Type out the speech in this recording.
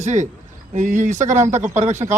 ఈ ఇసుకనంతా పరిరక్షణ.